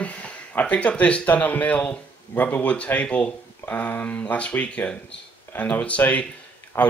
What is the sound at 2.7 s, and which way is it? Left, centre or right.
Speech, left.